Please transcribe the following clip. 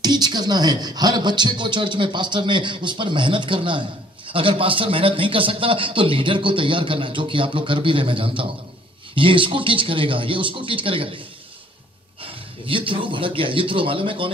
Teach करना है हर बच्चे को चर्च में, पास्टर ने उस पर मेहनत करना है। अगर पास्टर मेहनत नहीं कर सकता तो लीडर को तैयार करना है, जो कि आप लोग कर भी रहे, मैं जानता हूं। ये इसको टीच करेगा, ये उसको टीच करेगा। यित्रो भड़क गया। यित्रो मालूम है कौन है?